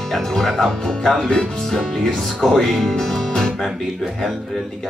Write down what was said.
Jag tror att apokalypsen blir skoj. Men vill du hellre ligga